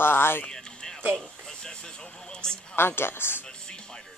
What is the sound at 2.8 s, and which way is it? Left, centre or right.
Speech, left.